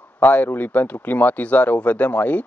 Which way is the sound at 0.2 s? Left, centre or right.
Left.